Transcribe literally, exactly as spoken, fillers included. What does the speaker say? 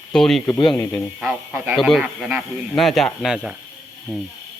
ตัวนี้กระเบื้องนี่ตัวนี้ เข้าเข้าใจ กระเบื้อง ระนาบระนาบพื้น น่าจะน่าจะ อืม